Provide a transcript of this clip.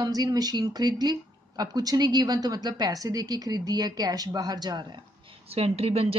Comes in, machine खरीद ली, अब कुछ नहीं गिवन तो मतलब पैसे दे के खरीदी है, कैश बाहर जा रहा है। सो एंट्री बन।